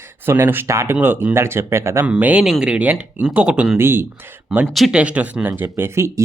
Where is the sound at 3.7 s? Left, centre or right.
Right.